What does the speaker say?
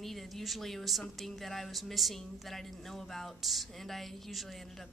Needed. Usually it was something that I was missing that I didn't know about, and I usually ended up